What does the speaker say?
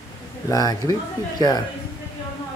La crítica.